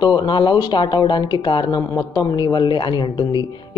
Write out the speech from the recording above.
నా love start అవడానికి కారణం మొత్తం నీ వల్లే అని అంటుంది.